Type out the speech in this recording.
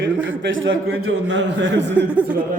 45 dakika önce onların hepsini sıradan.